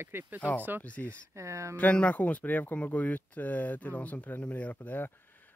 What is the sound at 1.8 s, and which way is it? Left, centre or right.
Speech, centre.